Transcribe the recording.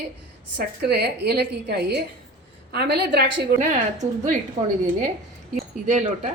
ಸಕ್ಕರೆ, ಏಲಕ್ಕಿ ಕಾಯಿ, ಆಮೇಲೆ ದ್ರಾಕ್ಷಿಗುಣ ತುರಿದು ಇಟ್ಕೊಂಡಿದ್ದೀನಿ. ಇದೇ ಲೋಟ.